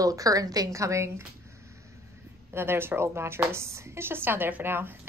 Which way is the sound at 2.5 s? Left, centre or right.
Centre.